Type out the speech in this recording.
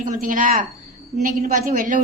பார்த்தீங்களா? இன்றைக்கின்னு பார்த்து வெள்ளை.